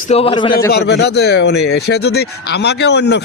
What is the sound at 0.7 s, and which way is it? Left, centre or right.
Speech, left.